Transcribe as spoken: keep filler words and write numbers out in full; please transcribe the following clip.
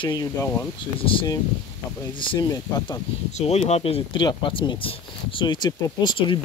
Showing you that one. So it's the same, uh, it's the same uh, pattern. So what you have is a three apartment. So it's a proposed story.